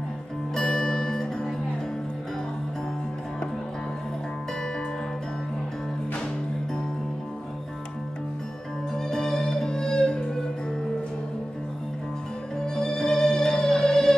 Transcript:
(no speech)